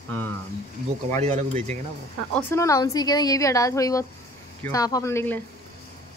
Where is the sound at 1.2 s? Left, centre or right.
Right.